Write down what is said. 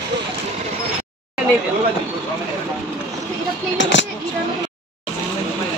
এটা।